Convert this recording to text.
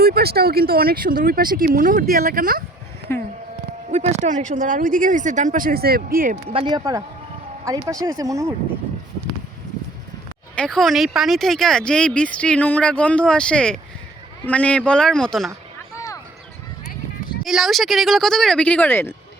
ওই পাশটাও কিন্তু অনেক সুন্দর। ওই পাশে কি মনোহরদি এলাকা না? ওই পাশটা অনেক সুন্দর। আর ওইদিকে হয়েছে, ডান পাশে হয়েছে ইয়ে বালিয়াপাড়া, আর এই পাশে হয়েছে মনোহরদি। এখন এই পানি থেকে যেই বিশ্রী নোংরা গন্ধ আসে, মানে বলার মতো না। এই লাউ শাকের এগুলো কত করে বিক্রি করেন?